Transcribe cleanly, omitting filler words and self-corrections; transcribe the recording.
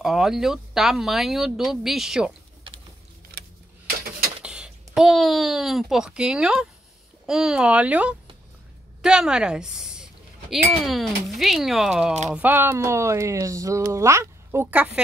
Olha o tamanho do bicho. Um porquinho, um óleo, tâmaras e um vinho. Vamos lá. O café.